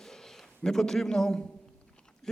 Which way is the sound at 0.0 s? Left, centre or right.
Centre.